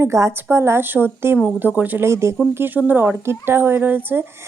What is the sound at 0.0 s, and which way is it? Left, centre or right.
A woman's voice, right.